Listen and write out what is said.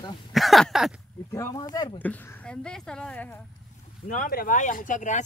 ¿Y qué vamos a hacer, pues? En vista lo dejo. No, hombre, vaya, muchas gracias.